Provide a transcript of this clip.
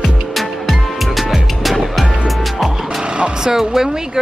Looks like really nice. So when we go